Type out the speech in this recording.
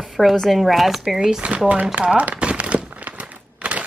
Frozen raspberries to go on top.